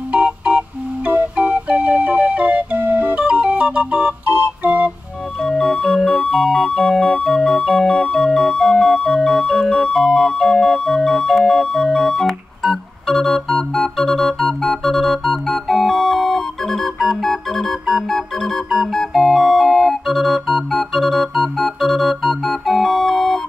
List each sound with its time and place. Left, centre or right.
0.1 s organ: right
5.4 s music: centre
6.3 s organ: centre